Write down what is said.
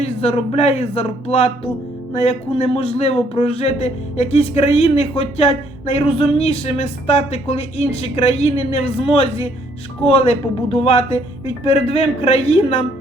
Заробляє зарплату, на яку неможливо прожити. Якісь країни хотять найрозумнішими стати, коли інші країни не в змозі школи побудувати. Від передовим країнам.